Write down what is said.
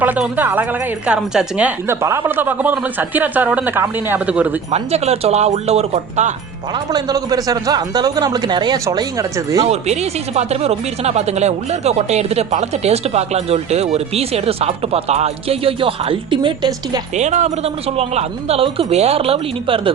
பழத்தை வந்து அழகழகா எடுக்க ஆரம்பிச்சாச்சுங்க. இந்த பலாப்பழத்தை பார்க்கும்போது நம்மளுக்கு சத்யராஜ் சாரோட இந்த காமெடி ஞாபகத்துக்கு வருது. மஞ்சள் கலர் சொலா உள்ள ஒரு கொட்டா. பலாப்பழம் இந்த அளவுக்கு பெருசா இருந்துச்சா அந்த அளவுக்கு நம்மளுக்கு நிறைய சொலையும் கிடைச்சது. நான் ஒரு பெரிய சைஸ் பாத்திரமே ரொம்ப இருந்துச்சுன்னா பாத்துங்களேன். உள்ள இருக்க கொட்டையை எடுத்துட்டு பழத்தை டேஸ்ட் பார்க்கலாம்னு சொல்லிட்டு ஒரு பீஸ் எடுத்து சாப்பிட்டு பார்த்தா ஐயோ அல்டிமேட் டேஸ்ட்டுங்க. தேனாமிர்தம்னு சொல்லுவாங்களா அந்த அளவுக்கு வேற லெவல் இனிப்பா இருந்தது.